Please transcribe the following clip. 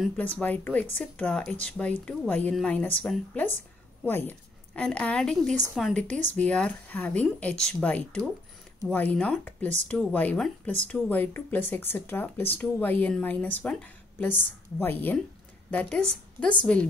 Plus y2 etc. H by 2 yn minus 1 plus yn. And adding these quantities, we are having h by 2 y0 plus 2y1 plus 2y2 plus etc. plus 2yn minus 1 plus yn. That is, this will